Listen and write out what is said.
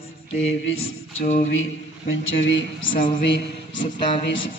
23, 24, 25, 26, 27.